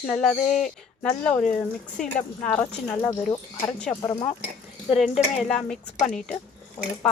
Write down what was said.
நல்லாவே நல்ல ஒரு மிக்சியில் அரைச்சி நல்லா வரும். அரைச்சி அப்புறமா இது ரெண்டுமே எல்லாம் மிக்ஸ் பண்ணிவிட்டு ஒரு.